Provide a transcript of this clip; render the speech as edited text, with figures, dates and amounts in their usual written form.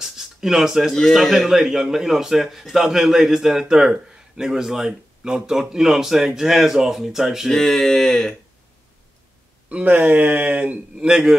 You know what I'm saying? Yeah. Stop hitting the lady, young man. You know what I'm saying? Stop hitting the lady, this, that, and the third. Nigga was like, don't, you know what I'm saying? Get your hands off me type shit. Yeah. Man, nigga.